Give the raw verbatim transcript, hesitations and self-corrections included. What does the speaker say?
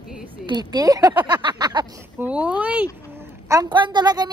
Kiki? Uy! Ang kwan talaga.